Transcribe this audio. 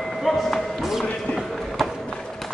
Box.